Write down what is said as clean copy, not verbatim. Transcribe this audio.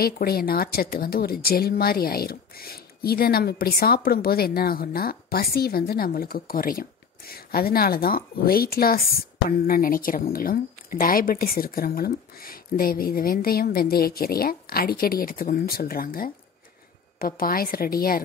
கூடிய நார்ச்சத்து வந்து ஒரு ஜெல் மாதிரி ஆயிரும். இதை நம்ம இப்படி சாப்பிடும்போது என்ன ஆகும்னா பசி வந்து நம்மளுக்கு குறையும். அதனால தான் வெயிட் லாஸ் பண்ண நினைக்கிறவங்களும் டயபெட்டிஸ் இருக்கிறவங்களும் இது வெந்தயம் வெந்தயக்கீரையை அடிக்கடி எடுத்துக்கணும்னு சொல்கிறாங்க. இப்போ பாயசம் ரெடியாக.